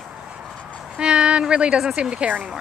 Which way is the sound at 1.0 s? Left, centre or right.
Centre.